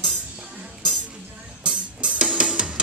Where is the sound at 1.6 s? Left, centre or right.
Right.